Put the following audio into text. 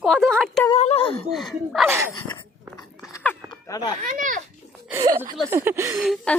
কত হাঁটতে হবে।